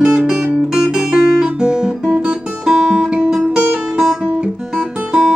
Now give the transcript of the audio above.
(no speech)